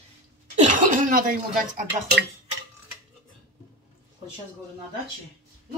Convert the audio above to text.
Надо ему дать отдохнуть. Вот сейчас, говорю, на даче. Ну,